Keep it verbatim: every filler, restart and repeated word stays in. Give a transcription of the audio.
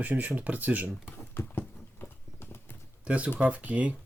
osiemdziesiąt Precision. Te słuchawki.